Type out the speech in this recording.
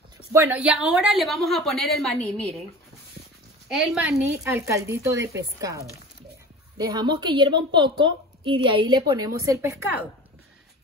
Bueno, y ahora le vamos a poner el maní, miren. El maní al caldito de pescado. Dejamos que hierva un poco y de ahí le ponemos el pescado.